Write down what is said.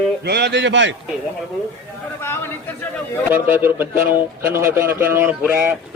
જોયા દેજે ભાઈ. 95 95 96 97 98 99 પૂરા.